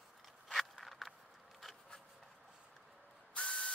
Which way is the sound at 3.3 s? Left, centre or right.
Centre.